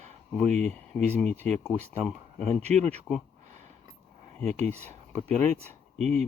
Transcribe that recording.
Ви візьміть якусь там ганчірочку, якийсь папірець і